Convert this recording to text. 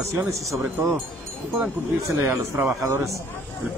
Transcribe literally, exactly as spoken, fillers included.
Y sobre todo que puedan cumplírsele a los trabajadores.